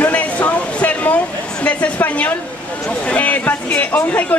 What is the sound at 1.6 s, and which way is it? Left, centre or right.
A woman's voice, left.